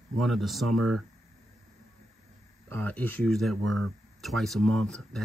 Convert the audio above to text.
One of the summer issues that were twice a month.